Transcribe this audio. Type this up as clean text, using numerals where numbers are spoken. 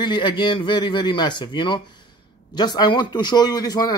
Really, again, very, very massive, you know. Just I want to show you this one.